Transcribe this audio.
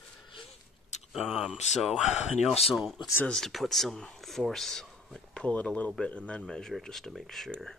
And you also, it says to put some force, like pull it a little bit and then measure it just to make sure.